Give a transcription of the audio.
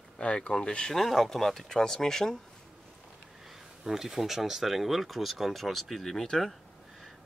Air conditioning, automatic transmission, multifunction steering wheel, cruise control, speed limiter.